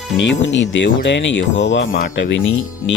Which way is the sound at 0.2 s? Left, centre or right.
Left.